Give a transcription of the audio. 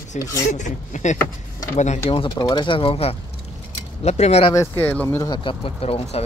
Sí, eso sí. Bueno, aquí vamos a probar esas, vamos a... La primera vez que lo miro acá, pues, pero vamos a ver.